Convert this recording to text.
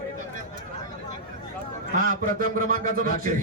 हा प्रथम क्रमांकाचं बक्षीस.